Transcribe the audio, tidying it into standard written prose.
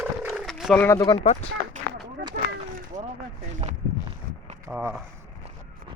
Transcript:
চলে না দোকানপাট?